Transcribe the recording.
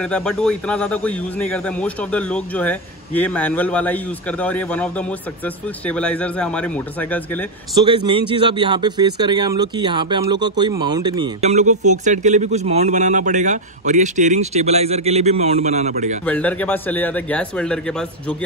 रहता है, बट वो इतना ज़्यादा कोई यूज़ नहीं करता है। Most of the लोग जो है ये मैनुअल वाला ही यूज़ करता है और ये one of the most successful stabilizers है हमारे मोटरसाइकिल्स के लिए। So guys main चीज़ आप यहाँ पे फेस करेंगे हम लोग कि यहाँ पे हम लोग का कोई माउंट नहीं है। हम लोग को फोक सेट के लिए भी कुछ माउंट बनाना पड़ेगा और ये स्टीयरिंग स्टेबलाइजर के लिए भी माउंट बनाना पड़ेगा। वेल्डर के पास चले जाते हैं, गैस वेल्डर के पास, जो कि